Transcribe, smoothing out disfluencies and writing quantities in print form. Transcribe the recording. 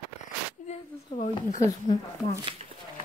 Dit is gewoon je gezond.